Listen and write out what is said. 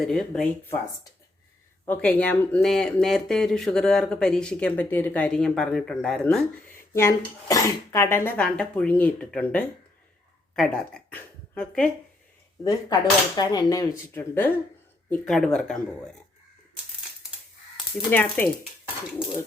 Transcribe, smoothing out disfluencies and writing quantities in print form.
ഒരു breakfast. Okay, ഞാൻ നേരത്തെ ഒരു ഷുഗറുകാർക്ക് പരീക്ഷിക്കാൻ പറ്റിയ ഒരു കാര്യം ഞാൻ പറഞ്ഞിട്ടുണ്ടായിരുന്നു. ഞാൻ കടല താണ്ട പുഴുങ്ങിയിട്ടിട്ടുണ്ട്, കടല. ഓക്കെ, ഇത് കടുവറുക്കാൻ എണ്ണ ഒഴിച്ചിട്ടുണ്ട്. ഈ കടുവറുക്കാൻ പോവുക. ഇതിനകത്തെ.